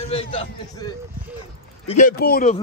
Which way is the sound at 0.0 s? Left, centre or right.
Left.